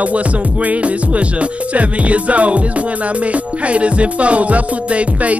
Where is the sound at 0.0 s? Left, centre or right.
Right.